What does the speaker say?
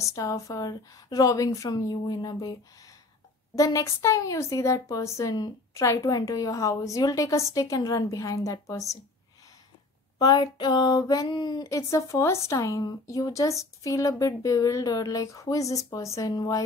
stuff or robbing from you in a way. The next time you see that person try to enter your house, you'll take a stick and run behind that person. But when it's the first time, you just feel a bit bewildered, like, who is this person? Why